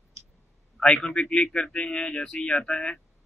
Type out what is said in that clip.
Icon पे click करते हैं, जैसे ही आता है।